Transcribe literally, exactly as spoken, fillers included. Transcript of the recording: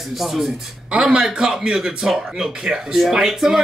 Too. I might cop me a guitar. No cap. Yeah. Spike. Somebody.